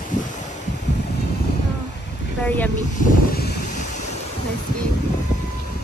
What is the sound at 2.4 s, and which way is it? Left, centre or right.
Speech, centre.